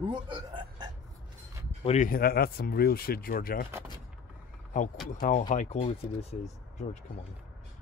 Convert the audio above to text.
What do you? That's some real shit, Georgia. How high quality this is, George? Come on.